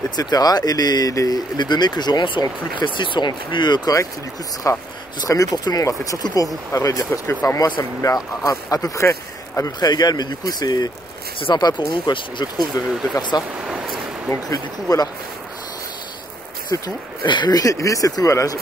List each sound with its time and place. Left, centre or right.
0.1 s speech: left
1.6 s speech: left
4.7 s speech: left
7.1 s speech: left
8.5 s speech: left
11.9 s speech: left
12.7 s speech: left
13.6 s a sound: centre
14.5 s speech: left
16.7 s speech: left
17.3 s speech: left
17.6 s speech: left